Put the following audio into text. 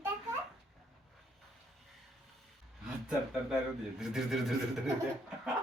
हात थरथर तयार होते. धर धर धर धर धर धर.